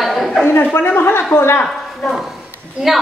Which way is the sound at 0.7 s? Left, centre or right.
Left.